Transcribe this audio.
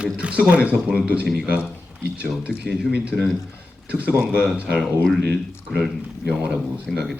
특수관에서 보는 또 재미가 있죠. 특히 휴민트는 특수관과 잘 어울릴 그런 영화라고 생각이.